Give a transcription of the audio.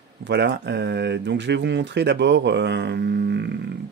Voilà, donc je vais vous montrer d'abord.